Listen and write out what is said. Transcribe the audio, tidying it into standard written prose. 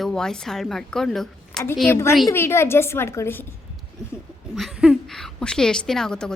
Voice ಹಾಳು ಮಾಡಿಕೊಂಡು. ಅದಕ್ಕೆ ಒಂದು ವಿಡಿಯೋ ಅಡ್ಜಸ್ಟ್ ಮಾಡ್ಕೊಡಿ. ಮೋಸ್ಟ್ಲಿ ಎಷ್ಟು ದಿನ ಆಗುತ್ತೋ.